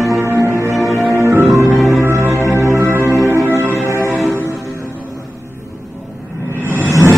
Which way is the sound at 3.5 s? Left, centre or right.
Right.